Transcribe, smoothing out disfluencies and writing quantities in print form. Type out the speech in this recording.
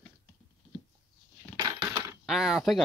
I think I